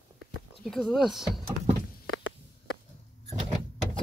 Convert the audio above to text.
It's because of this.